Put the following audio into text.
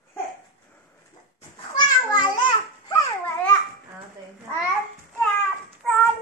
换我了，换我了。好，等一下。